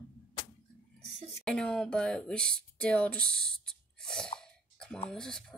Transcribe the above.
I know, but we still just... Come on, let's just play.